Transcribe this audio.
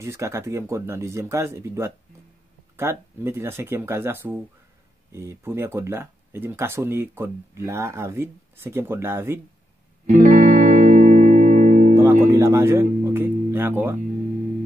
Jiska katriyèm kòd nan dezyèm kaz, epi dwat 4, m mete li nan senkyèm kaz la sou premyè kòd la. Sa vle di m ka sone kòd la a vid, senkyèm kòd la a vid. Ban m akò de la majè, ok, men akò a.